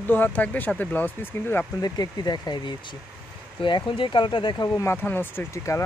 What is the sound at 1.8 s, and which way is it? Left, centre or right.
Speech, left.